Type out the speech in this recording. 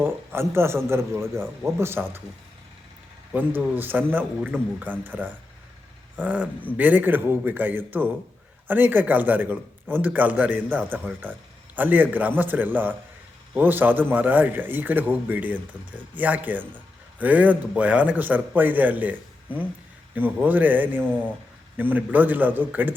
ಅಂಥ ಸಂದರ್ಭದೊಳಗೆ ಒಬ್ಬ ಸಾಧು ಒಂದು ಸಣ್ಣ ಊರಿನ ಮುಖಾಂತರ ಬೇರೆ ಕಡೆ ಹೋಗಬೇಕಾಗಿತ್ತು. ಅನೇಕ ಕಾಲ್ದಾರಿಗಳು, ಒಂದು ಕಾಲ್ದಾರಿಯಿಂದ ಆತ ಹೊರಟ. ಅಲ್ಲಿಯ ಗ್ರಾಮಸ್ಥರೆಲ್ಲ, ಓ ಸಾಧು ಮಹಾರಾಜ್, ಈ ಕಡೆ ಹೋಗಬೇಡಿ ಅಂತಂತೇಳಿ. ಯಾಕೆ ಅಂದ. ಏ, ಅದು ಭಯಾನಕ ಸರ್ಪ ಇದೆ ಅಲ್ಲಿ, ನಿಮಗೆ ಹೋದರೆ ನೀವು ನಿಮ್ಮನ್ನು ಬಿಡೋದಿಲ್ಲ, ಅದು ಕಡಿತ.